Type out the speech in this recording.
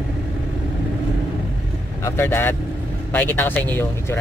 After that, pakikita ko sa inyo yung itsura.